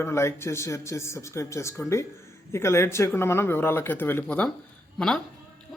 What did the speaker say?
Like చేసి, share చేసి, subscribe చేసుకోండి. ఇక లేట్ చేయకుండా మనం వివరాలకైతే వెళ్ళిపోదాం. మన